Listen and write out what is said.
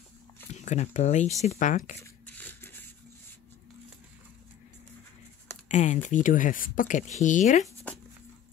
I'm gonna place it back. And we do have pocket here.